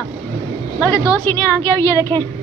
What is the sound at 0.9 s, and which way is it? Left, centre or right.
A woman's voice, centre.